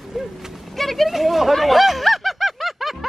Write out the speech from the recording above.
Get it, get it, get it. Oh, I don't want.